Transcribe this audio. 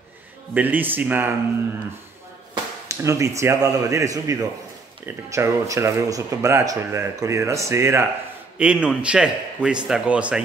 Bellissima notizia, vado a vedere subito, ce l'avevo sotto braccio il Corriere della Sera e non c'è questa cosa.